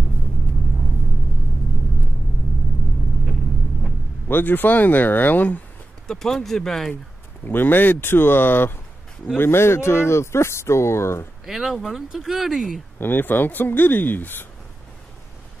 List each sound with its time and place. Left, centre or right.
4.3 s speech: left
6.0 s speech: centre
7.4 s speech: left
11.4 s speech: centre
13.0 s speech: left